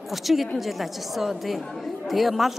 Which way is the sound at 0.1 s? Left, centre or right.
Centre.